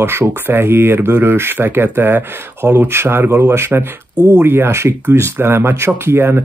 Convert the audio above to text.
Lovasok, fehér, vörös, fekete, halott sárga lovas, mert óriási küzdelem, hát csak ilyen.